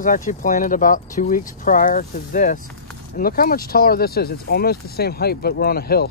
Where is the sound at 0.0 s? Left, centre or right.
Left.